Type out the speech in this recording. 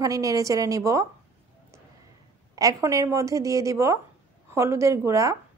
নেড়ে চেড়ে নিব। এখন এর মধ্যে দিয়ে দিব হলুদের গুঁড়া।